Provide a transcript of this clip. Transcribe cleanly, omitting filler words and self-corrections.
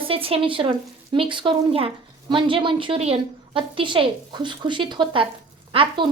तसेच हे मिश्रण मिक्स करून घ्या, म्हणजे मंचुरियन अतिशय खुसखुशीत होतात, आतून.